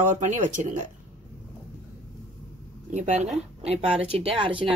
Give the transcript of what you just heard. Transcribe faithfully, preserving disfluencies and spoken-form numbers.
Cover பண்ணி வச்சிடுங்க. இங்கே பாருங்கள், நான் இப்போ அரைச்சிட்டேன். அரைச்சி.